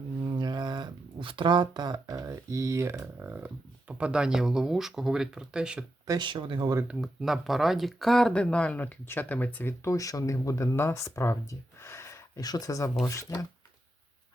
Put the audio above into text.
Втрата і попадання в ловушку говорять про те, що те, що вони говоритимуть на параді, кардинально відлічатиметься від того, що в них буде насправді. І що це за башня?